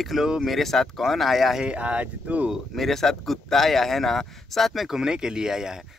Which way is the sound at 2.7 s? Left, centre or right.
Centre.